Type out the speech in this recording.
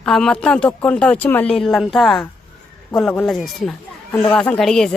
ఆ మొత్తం తొక్కుంటా వచ్చి మళ్ళీ ఇల్లంతా గుల్ల గుల్ల చేస్తున్నారు. అందుకోసం కడిగేసారు.